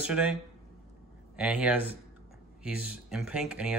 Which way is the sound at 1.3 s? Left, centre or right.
Centre.